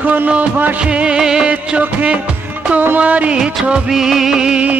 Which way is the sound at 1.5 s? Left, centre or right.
Right.